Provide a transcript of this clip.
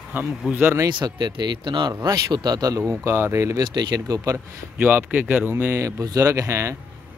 हम गुज़र नहीं सकते थे, इतना रश होता था लोगों का रेलवे स्टेशन के ऊपर। जो आपके घरों में बुज़ुर्ग हैं।